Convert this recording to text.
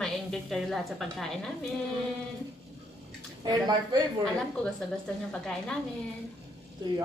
Ma-enjoy kayo lahat sa pagkain namin. And my favorite. Alam ko gusto-gusto niyo pagkain namin. The